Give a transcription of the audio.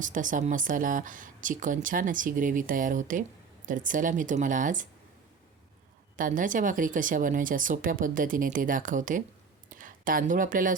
मस्त असा मसाला, चिकन, छान अशी ग्रेव्ही तयार होते. तर चला, मी तुम्हाला आज तांदळाच्या भाकरी कशा बनवायच्या सोप्या पद्धतीने ते दाखवते. तांदूळ आपल्याला.